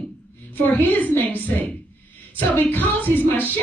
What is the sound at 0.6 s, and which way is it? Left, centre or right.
Speech, left.